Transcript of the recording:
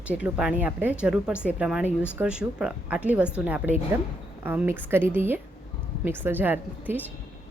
જેટલું પાણી આપણે જરૂર પડશે એ પ્રમાણે યુઝ કરશું, પણ આટલી વસ્તુને આપણે એકદમ મિક્સ કરી દઈએ મિક્સર જારથી જ.